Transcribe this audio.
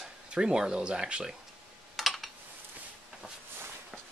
Three more of those, actually.